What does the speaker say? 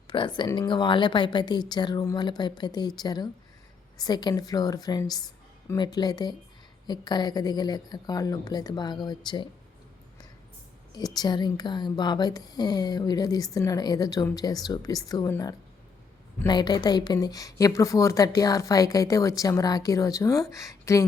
Present ఇంకా వాళ్ళే pipe అయితే ఇచ్చారు, రూమ్ వాళ్ళే పైప్ అయితే ఇచ్చారు. Second floor friends. మెట్లు అయితే ఎక్కలేక దిగలేక కాళ్ళు నొప్పులు అయితే బాగా వచ్చాయి. ఇచ్చారు. ఇంకా బాబు అయితే వీడియో తీస్తున్నాడు, ఏదో జూమ్ చేసి చూపిస్తూ ఉన్నాడు. నైట్ అయితే అయిపోయింది. ఎప్పుడు 4:30 are 5కి అయితే వచ్చాము రాఖీ రోజు. క్లీన్.